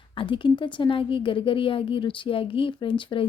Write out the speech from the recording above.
ಅದಕ್ಕಿಂತ ಚೆನ್ನಾಗಿ ಗರಿಗರಿಯಾಗಿ ರುಚಿಯಾಗಿ ಫ್ರೆಂಚ್ ಫ್ರೈಸ್.